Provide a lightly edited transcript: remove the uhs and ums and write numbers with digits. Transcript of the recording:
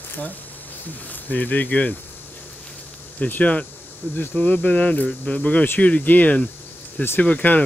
Huh? You did good. It shot just a little bit under it, but we're going to shoot again to see what kind of